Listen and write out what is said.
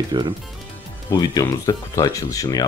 Ediyorum. Bu videomuzda kutu açılışını